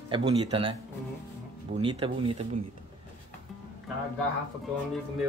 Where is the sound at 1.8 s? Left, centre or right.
Centre.